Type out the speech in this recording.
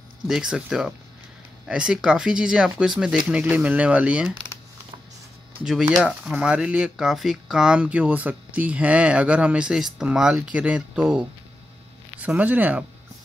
देख सकते हो आप। ऐसी काफ़ी चीज़ें आपको इसमें देखने के लिए मिलने वाली हैं जो भैया हमारे लिए काफ़ी काम की हो सकती हैं अगर हम इसे इस्तेमाल करें तो, समझ रहे हैं आप।